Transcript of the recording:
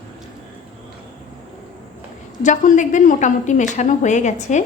যখন দেখবেন মোটামুটি মেশানো হয়ে গেছে,